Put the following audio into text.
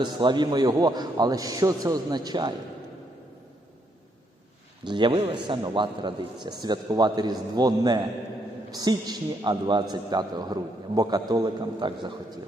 Славімо Його, але що це означає? З'явилася нова традиція святкувати Різдво не в січні, а 25 грудня, бо католикам так захотілося.